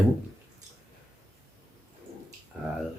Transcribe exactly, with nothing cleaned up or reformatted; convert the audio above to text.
আর।